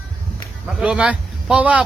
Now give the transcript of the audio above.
รู้ไหม เพราะว่า